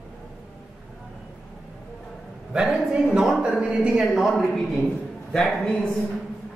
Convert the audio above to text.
When I am saying non-terminating and non-repeating, that means